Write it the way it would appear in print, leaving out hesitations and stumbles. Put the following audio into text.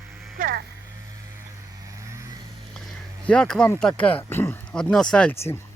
Як вам таке, односельці?